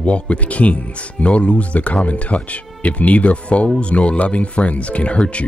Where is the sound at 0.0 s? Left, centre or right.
Left.